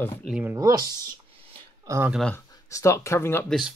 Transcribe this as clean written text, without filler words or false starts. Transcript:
Leman Russ. I'm going to start covering up this